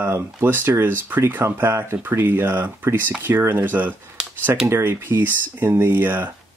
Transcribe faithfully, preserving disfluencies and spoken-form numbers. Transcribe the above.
Um, blister is pretty compact and pretty uh, pretty secure, and there's a secondary piece in the uh,